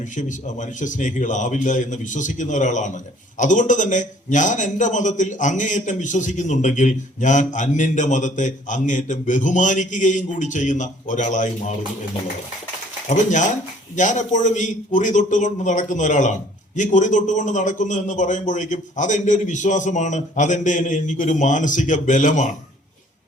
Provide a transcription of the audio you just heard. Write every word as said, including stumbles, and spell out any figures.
മനുഷ്യ വിശ- മനുഷ്യസ്നേഹികളാവില്ല എന്ന് വിശ്വസിക്കുന്ന ഒരാളാണ് ഞാൻ. അതുകൊണ്ട് തന്നെ ഞാൻ എന്റെ മതത്തിൽ അങ്ങേയറ്റം വിശ്വസിക്കുന്നുണ്ടെങ്കിൽ ഞാൻ അന്യന്റെ മതത്തെ അങ്ങേയറ്റം ബഹുമാനിക്കുകയും കൂടി ചെയ്യുന്ന ഒരാളായി മാറുന്നു എന്നുള്ളതാണ്. അപ്പം ഞാൻ ഞാൻ എപ്പോഴും ഈ കുറി തൊട്ടുകൊണ്ട് നടക്കുന്ന ഒരാളാണ്. ഈ കുറി തൊട്ടുകൊണ്ട് നടക്കുന്നു എന്ന് പറയുമ്പോഴേക്കും അതെന്റെ ഒരു വിശ്വാസമാണ്, അതെന്റെ എനിക്കൊരു മാനസിക ബലമാണ്.